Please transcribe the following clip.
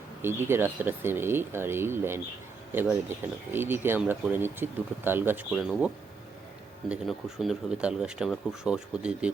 এইদিকে রাস্তাটা সেম এই আর এই ল্যান্ড। এবারে দেখে নাও, এইদিকে আমরা করে নিচ্ছি দুটো তাল গাছ করে নেবো। দেখে নাও খুব সুন্দরভাবে তাল গাছটা আমরা খুব সহজ পদ্ধতিতে।